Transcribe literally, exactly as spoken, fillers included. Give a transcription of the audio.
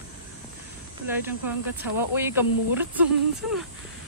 Lai tang khuan ka chho a, ui ka mur chung chung.